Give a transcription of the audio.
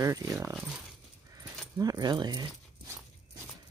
Dirty though. Not really.